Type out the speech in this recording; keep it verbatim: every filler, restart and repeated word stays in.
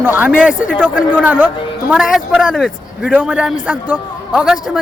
आम्ही S C token घेऊन आलो. तुम्हाला as per always व्हिडिओमध्ये आम्ही सांगतो ऑगस्ट.